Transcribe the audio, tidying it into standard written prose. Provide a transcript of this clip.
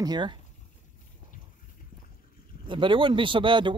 Here. But it wouldn't be so bad to